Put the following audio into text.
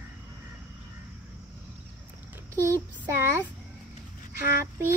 Keeps us happy.